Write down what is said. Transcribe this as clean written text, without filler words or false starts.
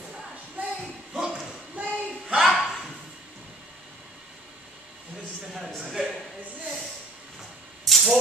Gosh, leg. Leg. Ha! And this is the head, right? This is it. This is it.